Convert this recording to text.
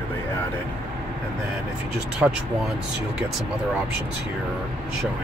They added. And then if you just touch once, you'll get some other options here showing.